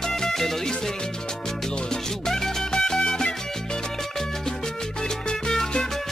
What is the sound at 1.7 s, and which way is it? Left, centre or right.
Music, centre.